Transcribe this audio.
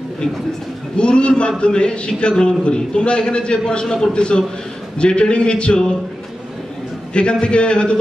গুরুর মাধ্যমে শিক্ষা গ্রহণ করি। তোমরা এখানে যে পড়াশোনা করতেছো, যে ট্রেনিং নিচ্ছ, এখান থেকে হয়তো।